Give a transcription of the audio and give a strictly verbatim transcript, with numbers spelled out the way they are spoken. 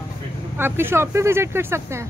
आपकी शॉप पे विजिट कर सकते हैं।